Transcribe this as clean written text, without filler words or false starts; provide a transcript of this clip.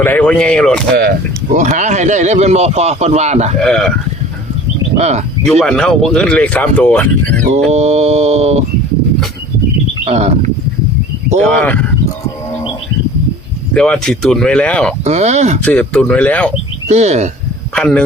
ใดพ่อใหญ่รถ เออ โอ้ หาให้ได้เลยเป็นบ่พ่อเพิ่นว่าน่ะ เออ เออ อยู่บ้านเฮาบ่อึดเลขสามตัว โอ้ โอ้ แต่ว่าสิตุนไว้แล้ว เออ ซื้อตุนไว้แล้ว เต้ 1,000